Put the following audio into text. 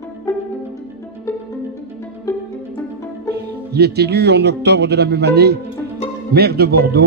Il est élu en octobre de la même année maire de Bordeaux.